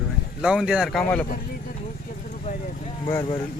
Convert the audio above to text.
लावून देणार कामाला पण. बरं बरं.